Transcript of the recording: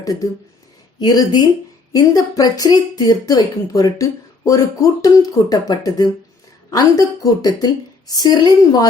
இறுதியில் இந்த பிரச்சனை தீர்த்து வைக்கும் பொருட்டு ஒரு கூட்டம் கூட்டப்பட்டது. அந்த கூட்டத்தில் சிரிலின்.